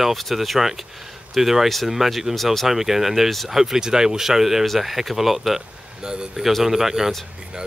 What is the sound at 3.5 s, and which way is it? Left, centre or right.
Speech, centre.